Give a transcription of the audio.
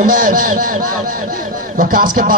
उमेश वकास के पास।